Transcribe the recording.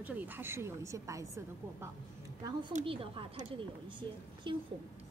这里它是有一些白色的过曝，然后凤壁的话，它这里有一些偏红。